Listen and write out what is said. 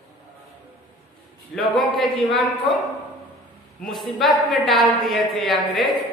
लोगों के जीवन को मुसीबत में डाल दिए थे अंग्रेज।